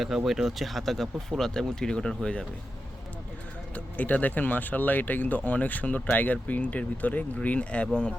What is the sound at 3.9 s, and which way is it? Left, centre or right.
Speech, left.